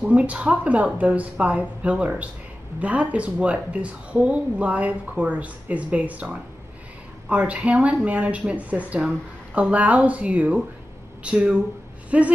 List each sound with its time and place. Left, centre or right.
0.1 s speech: right